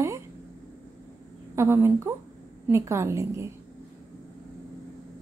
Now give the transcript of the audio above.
अब हम इनको निकाल लेंगे।